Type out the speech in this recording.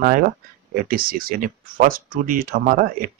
आएगा? 86, यानी first two digit हमारा।